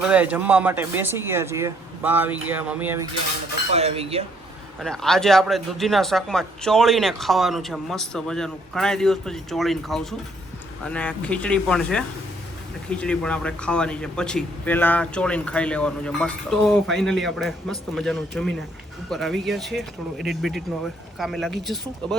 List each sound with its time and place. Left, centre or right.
0.1 s a man's voice: centre
3.7 s speech: centre
4.8 s a man's voice: centre